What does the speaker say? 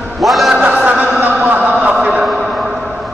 ولا تحسبن الله غافلا.